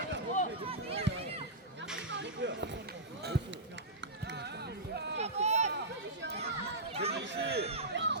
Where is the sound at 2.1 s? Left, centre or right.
Right.